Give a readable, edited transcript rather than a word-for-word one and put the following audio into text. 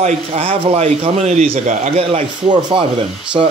Like, how many of these I got? I got like 4 or 5 of them. So